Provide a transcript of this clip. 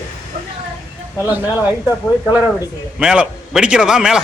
நல்லா மேலே ஹைட்டாக போய் கலராக வெடிக்குங்க. மேலே வெடிக்கிறதா மேலே.